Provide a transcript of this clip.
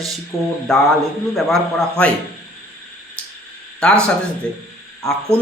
শিকড়, ডাল এগুলো ব্যবহার করা হয়। তার সাথে সাথে আকন্দ।